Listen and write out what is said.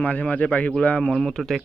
মাঝে মাঝে পাখিগুলা মলমূত্র ত্যাগ।